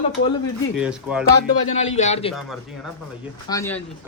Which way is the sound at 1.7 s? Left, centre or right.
Left.